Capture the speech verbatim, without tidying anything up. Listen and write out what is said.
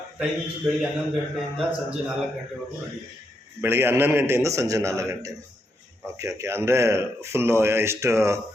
Timings ಬೆಳಿಗ್ಗೆ ಹನ್ನೊಂದು ಗಂಟೆಯಿಂದ ಸಂಜೆ ನಾಲ್ಕು ಗಂಟೆವರೆಗೂ ನಡೆಯುತ್ತೆ. ಬೆಳಗ್ಗೆ ಹನ್ನೊಂದು ಗಂಟೆಯಿಂದ ಸಂಜೆ ನಾಲ್ಕು ಗಂಟೆ. ಓಕೆ ಓಕೆ ಅಂದರೆ ಫುಲ್ಲು ಎಷ್ಟು?